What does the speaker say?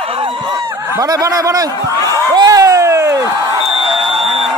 Banai, banai, banai. Hey!